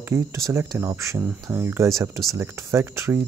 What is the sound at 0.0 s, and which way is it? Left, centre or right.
Speech, centre.